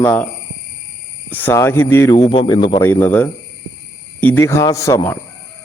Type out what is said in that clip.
സാഹിത്യ രൂപം എന്ന് പറയുന്നത് ഇതിഹാസമാണ്.